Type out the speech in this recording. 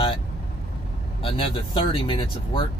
Another 30 minutes of work.